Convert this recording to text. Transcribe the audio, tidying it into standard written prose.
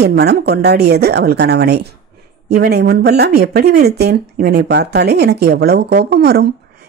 என் மனம் கொண்டாடியது அவள் கணவனை. இவனை முன்பெல்லாம் எப்படி வெறுத்தேன். இவனை பார்த்தாலே எனக்கு எவ்வளவு கோபம் வரும்.